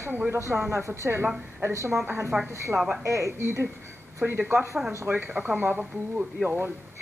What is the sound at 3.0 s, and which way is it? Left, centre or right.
Speech, right.